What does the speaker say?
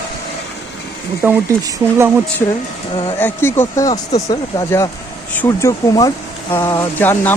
মোটামুটি শুনলাম হচ্ছে একই কথা আসতেছে, রাজা সূর্যকুমার, যার নাম।